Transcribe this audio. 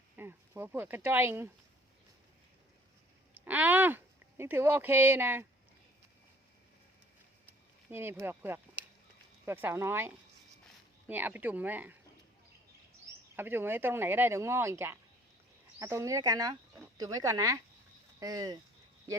อ่ะหัวเผือกกระจ้อยเอง อ้าวยังถือว่าโอเคนะ นี่เผือกสาวน้อย เนี่ยเอาไปจุ่มไว้ เอาไปจุ่มไว้ตรงไหนก็ได้เดี๋ยวงอกอีกอะ เอาตรงนี้แล้วกันเนาะจุ่มไว้ก่อนนะ เออ